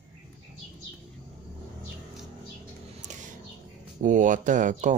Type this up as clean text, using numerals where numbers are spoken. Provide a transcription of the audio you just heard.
我的